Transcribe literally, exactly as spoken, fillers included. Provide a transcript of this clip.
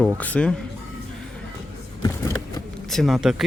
Крокси. Ціна таких.